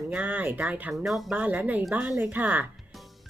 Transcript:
ง่ายได้ทั้งนอกบ้านและในบ้านเลยค่ะ